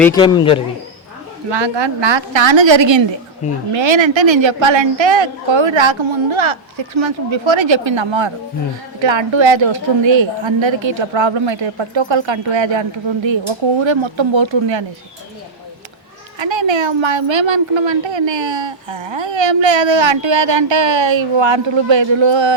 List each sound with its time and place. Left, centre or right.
0.0 s speech: centre
1.5 s a woman's voice: right
16.4 s a woman's voice: right